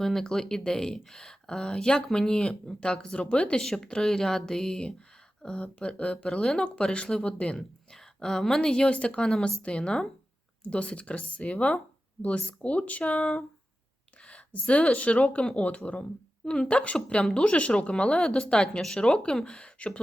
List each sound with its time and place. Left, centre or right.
0.0 s speech: centre; by 17.2 s left
17.2 s speech: centre
17.4 s speech: left